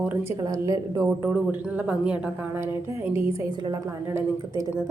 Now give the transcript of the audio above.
Orange കളറിൽ ഡോട്ടോട് കൂടിയിട്ടുള്ള ഭംഗിയാട്ടോ കാണാനായിട്ട്. അതിന്റെ ഈ സൈസിലുള്ള പ്ലാന്റാണ് നിങ്ങൾക്ക് തരുന്നത്.